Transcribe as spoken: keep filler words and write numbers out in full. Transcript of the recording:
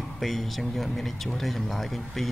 ពីរអញ្ចឹងយើងអត់មានអីជួសទេចម្លើយគឺពីរ។